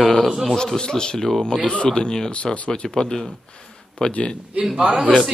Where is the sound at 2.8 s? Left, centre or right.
Left.